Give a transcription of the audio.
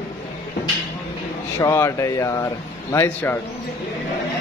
شاٹ ہے یار، نائس شاٹ۔